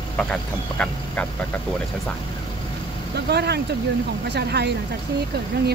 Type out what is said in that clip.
ประกันทำประกันการประกันตัวในชั้นศาล แล้วก็ทางจุดยืนของประชาไทยหลังจากที่เกิดเรื่องนี้